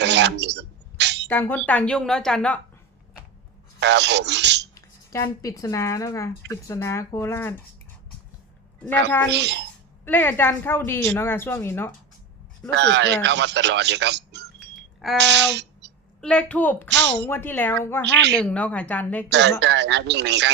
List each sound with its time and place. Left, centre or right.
0.0 s a sound: right
1.3 s a woman's voice: centre
3.8 s speech: right
4.7 s a woman's voice: centre
9.3 s speech: right
10.1 s a woman's voice: centre
12.7 s speech: right
15.2 s a sound: right
16.2 s a woman's voice: centre
19.3 s speech: right